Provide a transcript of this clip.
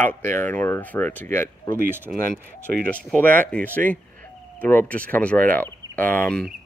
Out there in order for it to get released. And then, so you just pull that and you see the rope just comes right out.